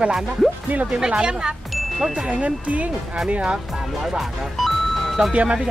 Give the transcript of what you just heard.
กับร้านปะนี่เราเตรียมกับร้านหรือเปล่าเราจ่ายเงินจริงนี่ครับ300 บาทครับ เราเตรียมมาพี่